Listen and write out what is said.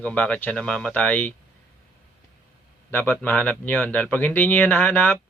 Kung bakit siya namamatay. Dapat mahanap niyo yun. Dahil pag hindi niyo yan nahanap,